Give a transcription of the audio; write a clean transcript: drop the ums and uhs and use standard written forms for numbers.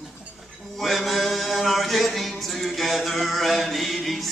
Women are getting together and eating.